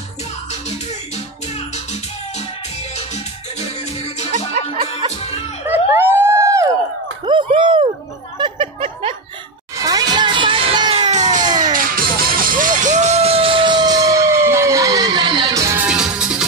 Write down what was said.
Woohoo! Partner, partner! Woohoo!